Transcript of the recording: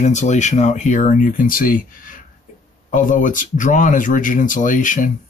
Insulation out here, and you can see, although it's drawn as rigid insulation,